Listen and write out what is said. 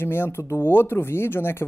Do outro vídeo, né, que